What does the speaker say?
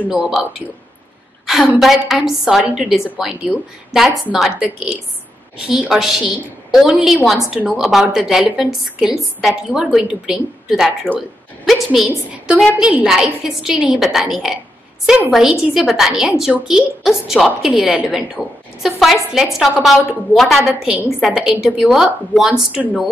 Know about you. But I'm sorry to disappoint you, that's not the case. He or she only wants to know about the relevant skills that you are going to bring to that role. Which means तुम्हें अपनी life history नहीं बतानी है, सिर्फ वही चीजें बतानी है जो कि उस जॉब के लिए रेलेवेंट हो। So first, let's talk about what are the things that the interviewer wants to know.